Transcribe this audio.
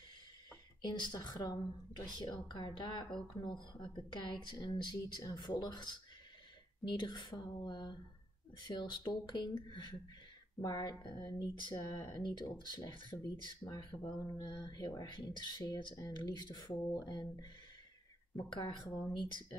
Instagram, dat je elkaar daar ook nog bekijkt en ziet en volgt. In ieder geval veel stalking, maar niet op een slecht gebied, maar gewoon heel erg geïnteresseerd en liefdevol en elkaar gewoon niet.